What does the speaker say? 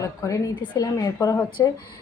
করে নিতেছিলাম। এরপরে হচ্ছে।